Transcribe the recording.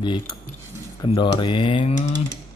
Dikendorin.